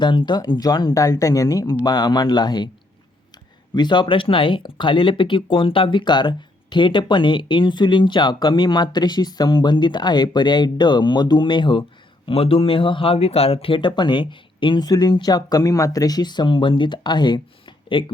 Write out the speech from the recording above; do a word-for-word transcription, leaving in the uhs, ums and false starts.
सिद्धांत John Dalton यांनी बा मांडला आहे. विसावा प्रश्न आहे, खालीलपैकी कोणता विकार थेटपणे इन्सुलिनच्या कमी मात्रेशी संबंधित आहे? पर्याय ड, मधुमेह. मधुमेह हा विकार थेटपणे इन्सुलिनच्या कमी मात्रेशी संबंधित आहे. एक.